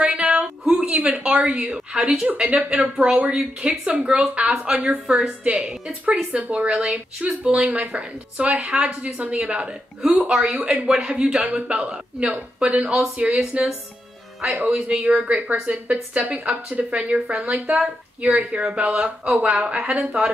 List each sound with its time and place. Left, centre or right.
0.0 s a sound: right
2.2 s speech: right
5.0 s a woman's voice: centre
6.0 s speech: right